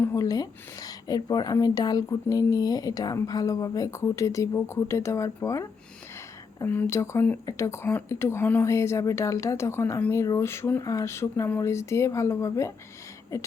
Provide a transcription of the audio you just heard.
হলে এরপর আমি ডাল ঘুটনি নিয়ে এটা ভালোভাবে ঘুটে দিব। ঘুটে দেওয়ার পর যখন একটু ঘন হয়ে যাবে ডালটা, তখন আমি রসুন আর শুকনা মরিচ দিয়ে ভালোভাবে এটা।